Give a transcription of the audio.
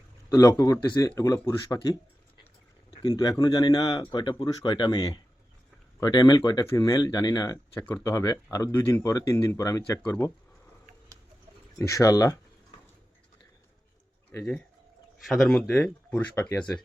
তো লক্ষ্য করতেছি এগুলো পুরুষ পাখি, কিন্তু এখনও জানি না কয়টা পুরুষ কয়টা মেয়ে, কয়টা মেল কয়টা ফিমেল জানি না, চেক করতে হবে। আরও 2 দিন পরে 3 দিন পরে আমি চেক করব ইনশাআল্লাহ। এই যে সাদার মধ্যে পুরুষ পাখি আছে।